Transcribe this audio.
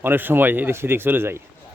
অনেক সময় এদিক সেদিক চলে যায়।